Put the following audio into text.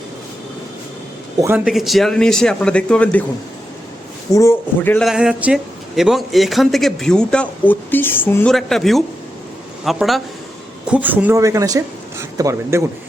ওখান থেকে চেয়ার নিয়ে এসে আপনারা দেখতে পাবেন। দেখুন পুরো হোটেলটা দেখা যাচ্ছে এবং এখান থেকে ভিউটা অতি সুন্দর একটা ভিউ, আপনারা খুব সুন্দরভাবে এখানে এসে থাকতে পারবেন। দেখুন।